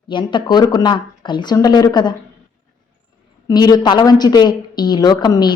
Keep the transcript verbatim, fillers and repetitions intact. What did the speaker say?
ఎంత కోరుకున్నా కలిసి ఉండలేరు కదా. మీరు తల వంచితే ఈ లోకం మీ.